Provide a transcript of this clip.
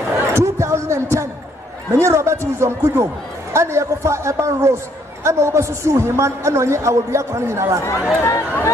2010 menye Robert Wisdom Kudjo ɛna yɛkɔfa Urban Roads ɛma wɔbɛsusu Heman ɛna ɔnye Awodua kwan nyinara.